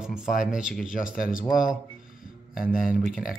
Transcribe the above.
From 5 minutes, you can adjust that as well. And then we can